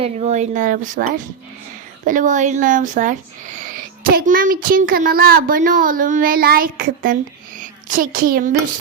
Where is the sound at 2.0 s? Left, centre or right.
Right.